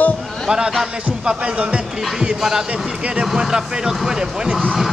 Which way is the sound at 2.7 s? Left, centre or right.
Right.